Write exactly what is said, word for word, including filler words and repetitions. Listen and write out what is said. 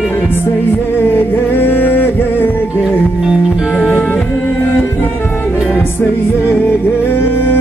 Say yeah, yeah, yeah, yeah. Say yeah, yeah.